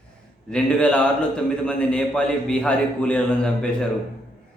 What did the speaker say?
2006లో 9 మంది నేపాలీ, బీహారీ కూలీలను చంపేశారు.